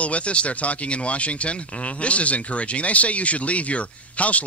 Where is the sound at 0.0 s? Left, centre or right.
Left.